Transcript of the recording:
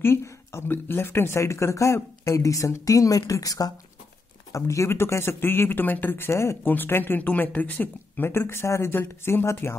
कि अब left hand side कर रखा है एडिशन तीन मैट्रिक्स का। अब ये भी तो कह सकते हो, ये भी तो मैट्रिक्स है, constant into matrix, matrix है रिजल्ट। सेम बात यहाँ।